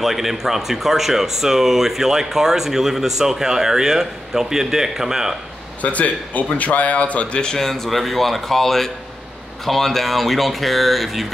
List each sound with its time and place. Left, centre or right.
0.0 s speech: centre
5.8 s speech: left
7.5 s speech: centre